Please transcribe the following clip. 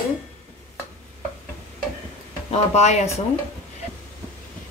நம்ம பாயாசம்.